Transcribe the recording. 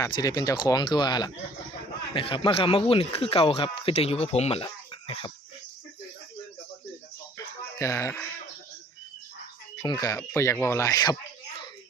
าสสิได้เป็นเจ้าของคือว่าล่ะ นะครับ มาค้ำมาคูณคือเก่าครับ คือจั่งอยู่กับผมหั่นล่ะนะครับ ก็ผมก็บ่อยากเว้าหลายครับ